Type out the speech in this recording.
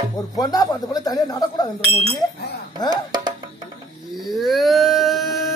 ஒரு பொண்ணா பார்த்த போல தனியா நடக்கூடாதுன்ற.